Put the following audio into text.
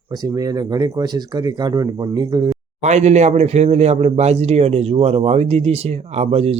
પછી મેં એને ઘણી કોશિશ કરી કાઢવાની, પણ નીકળ્યું. ફાઇનલી આપણી ફેમિલી આપણે બાજરી અને જુવાર વાવી દીધી છે. આ બાજુ.